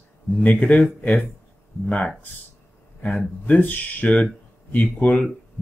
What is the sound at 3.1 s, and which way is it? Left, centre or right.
Speech, left.